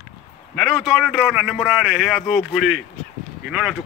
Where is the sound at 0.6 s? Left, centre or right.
Centre.